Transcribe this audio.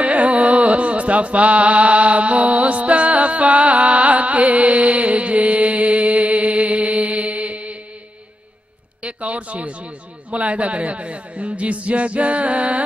मुस्तफ़ा मुस्तफ़ा के जे। एक और शेर मुलाहिज़ा करें। जिस जगह।